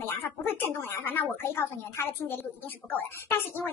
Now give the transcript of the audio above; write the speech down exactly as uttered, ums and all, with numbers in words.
的牙刷，不会震动的牙刷，那我可以告诉你们，它的清洁力度一定是不够的。但是因为